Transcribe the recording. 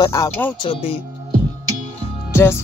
I want to be. Just.